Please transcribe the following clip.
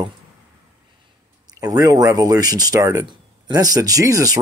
A real revolution started. And that's the Jesus